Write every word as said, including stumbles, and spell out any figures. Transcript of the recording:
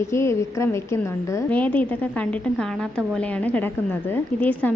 വിക്രം വെക്കുന്നുണ്ട്. വേദ ഇതൊക്കെ കണ്ടിട്ടും കാണാത്ത പോലെയാണ് കിടക്കുന്നത്. ഇതേ സമയം.